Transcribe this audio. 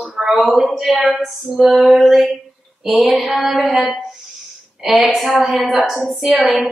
Rolling down slowly. Inhale overhead. Exhale, hands up to the ceiling.